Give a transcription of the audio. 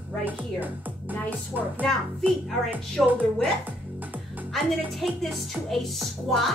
right here. Nice work. Now, feet are at shoulder width. I'm gonna take this to a squat.